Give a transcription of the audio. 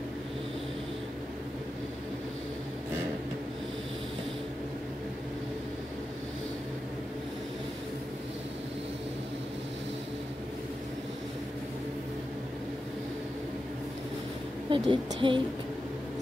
I did take